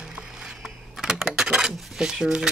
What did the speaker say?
You can put pictures.